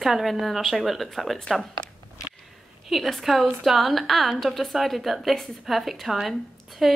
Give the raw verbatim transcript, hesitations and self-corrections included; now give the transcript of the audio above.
Curler in and then I'll show you what it looks like when it's done. Heatless curls done, and I've decided that this is the perfect time to